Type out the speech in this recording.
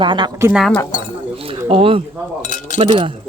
หวานอ่ะกินน้ำอ่ะ อ๋อ มะเดื่อ